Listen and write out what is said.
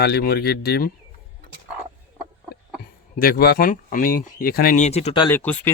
সোনালী মুরগির ডিম দেখবো এখন। আমি এখানে নিয়েছি টোটাল 21 পিস।